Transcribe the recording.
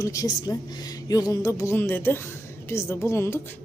Kesme yolunda bulun dedi. Biz de bulunduk.